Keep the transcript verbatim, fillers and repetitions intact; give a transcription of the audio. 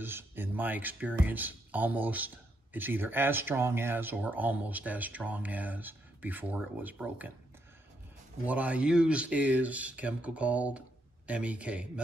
In my experience, almost, it's either as strong as or almost as strong as before it was broken. What I use is a chemical called M E K.